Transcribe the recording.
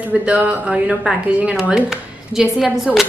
With the packaging and all. जैसे ही आप इसे